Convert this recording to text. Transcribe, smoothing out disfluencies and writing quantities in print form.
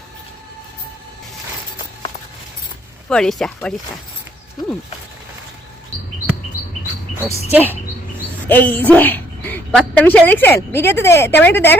পরিষা পরিষা। আসছে। এই যে কত বিশাল, দেখছেন? ভিডিওতে তেমন একটা দেখা।